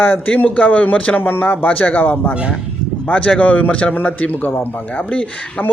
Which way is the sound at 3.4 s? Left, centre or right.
Left.